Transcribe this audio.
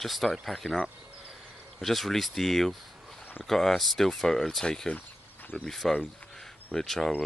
Just started packing up. I just released the eel. I got a still photo taken with my phone, which I will.